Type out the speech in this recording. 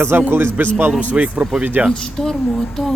Казав колись Безпалов у своїх проповідях. Від шторму отого.